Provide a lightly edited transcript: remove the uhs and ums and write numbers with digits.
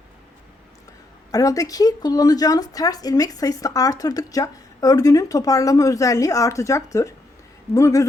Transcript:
Aradaki kullanacağınız ters ilmek sayısını artırdıkça örgünün toparlama özelliği artacaktır. Bunu göz